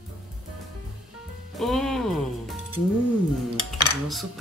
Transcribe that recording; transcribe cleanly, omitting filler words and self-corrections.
Quedó súper.